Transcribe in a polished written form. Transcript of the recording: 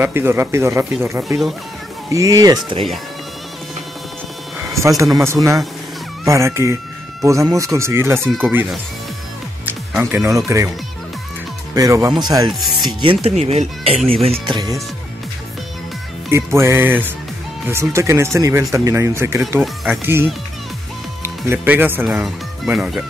Rápido, rápido, rápido, rápido. Y estrella. Falta nomás una para que podamos conseguir las 5 vidas. Aunque no lo creo. Pero vamos al siguiente nivel, el nivel 3. Y pues resulta que en este nivel también hay un secreto. Aquí le pegas a la... Bueno,